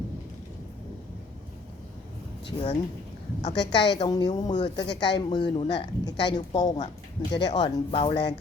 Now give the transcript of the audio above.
เฉือน เอาใกล้ๆตรงนิ้วมือใกล้ๆมือหนูน่ะใกล้ๆนิ้วโป้งอ่ะมันจะได้อ่อนเบาแรง